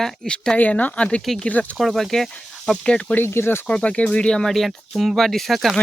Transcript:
ಇಷ್ಟ ಏನೋ, ಅದಕ್ಕೆ ಗಿರ್ ಹಸ್ಗಳ ಬಗ್ಗೆ ಅಪ್ಡೇಟ್ ಕೊಡಿ, ಗಿರ್ ಹಸ್ಗಳ ಬಗ್ಗೆ ವೀಡಿಯೋ ಮಾಡಿ ಅಂತ ತುಂಬ ದಿವಸ ಕಮೆಂಟ್.